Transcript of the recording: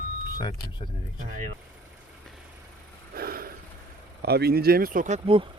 Müsait müsait nereye gidecek? Abi ineceğimiz sokak bu.